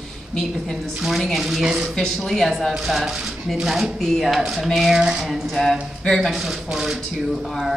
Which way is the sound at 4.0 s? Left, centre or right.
Centre.